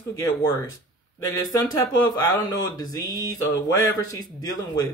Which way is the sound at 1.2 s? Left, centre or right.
Centre.